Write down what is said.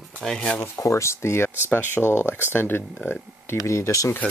I have, of course, the special extended DVD edition because